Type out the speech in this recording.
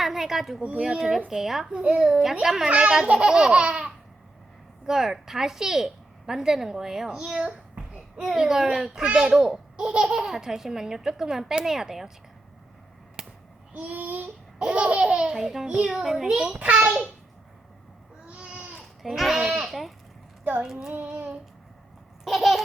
해가지고 보여드릴게요. 약간만 해가지고 이걸 다시 만드는 거예요. 이걸 그대로, 자, 잠시만요. 조금만 빼내야 돼요, 지금. 자, 이 정도 빼내고 자, 이거를 이제.